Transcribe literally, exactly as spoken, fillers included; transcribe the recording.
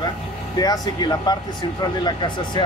Te hace que la parte central de la casa sea